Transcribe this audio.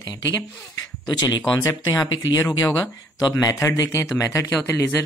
हैं, ठीक है। तो चलिए कॉन्सेप्ट तो यहाँ पे क्लियर हो गया होगा। तो अब मेथड देखते हैं। तो मेथड क्या होता है लेजर।